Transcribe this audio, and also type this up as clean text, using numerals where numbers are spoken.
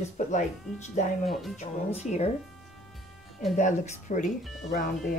Just put like each diamond on each rose here, and that looks pretty around there.